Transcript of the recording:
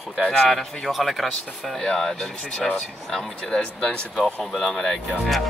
Goed uitzien. Ja, dan vind je wel gewoon lekker als het even Ja, dan is het wel, dan is het wel gewoon belangrijk, ja. Ja.